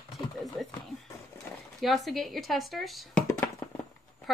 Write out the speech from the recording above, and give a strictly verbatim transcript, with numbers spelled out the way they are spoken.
Take those with me. You also get your testers.